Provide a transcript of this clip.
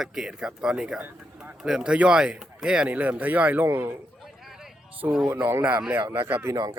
เกตครับตอนนี้ก็ เริ่มทยอยแพนี่เริ่มทยอยลง สู่หนองน้ำแล้วนะครับ พี่น้อง